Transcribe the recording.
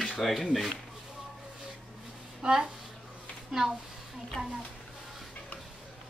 Strijken? Nee. What? No, I cannot.